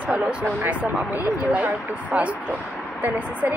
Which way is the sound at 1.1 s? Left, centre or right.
Right.